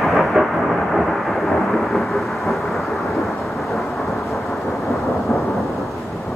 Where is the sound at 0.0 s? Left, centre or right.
Centre.